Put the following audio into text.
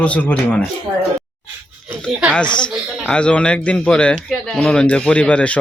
প্রচুর পরিমাণে। আজ আজ অনেক দিন পরে মনোরঞ্জন পরিবারের।